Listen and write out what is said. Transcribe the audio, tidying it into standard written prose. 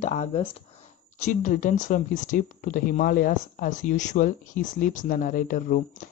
August, Chid returns from his trip to the Himalayas. As usual, he sleeps in the narrator room.